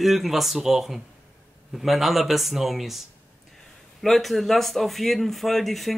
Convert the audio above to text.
Irgendwas zu rauchen. Mit meinen allerbesten Homies. Leute, lasst auf jeden Fall die Finger.